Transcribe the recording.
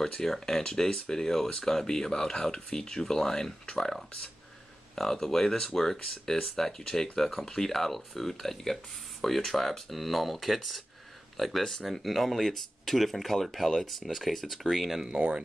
Here, and today's video is going to be about how to feed juvenile triops. Now the way this works is that you take the complete adult food that you get for your triops in normal kits, like this, and normally it's two different colored pellets. In this case it's green and orange.